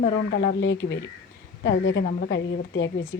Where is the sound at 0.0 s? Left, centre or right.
Left.